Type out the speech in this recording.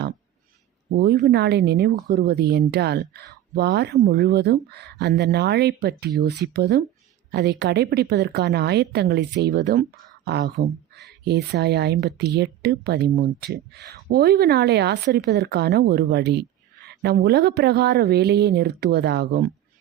ஓய்வு நாளை நினைவு கூறுவது என்றால் வாரம் முழுவதும் அந்த நாளை பற்றி யோசிப்பதும் அதை கடைபிடிப்பதற்கான ஆயத்தங்களை செய்வதும் ஆகும். ஏசாயா 58:13. ஓய்வு நாளை ஆசரிப்பதற்கான ஒரு வழி நம் உலக பிரகார வேலையை நிறுத்துவதாகும்.